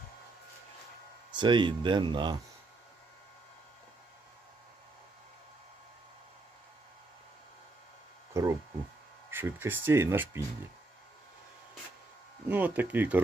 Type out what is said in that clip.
Це йде на коробку швидкостей на шпіндель. Ну, от такий.